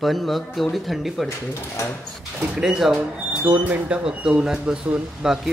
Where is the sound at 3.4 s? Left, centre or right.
Right.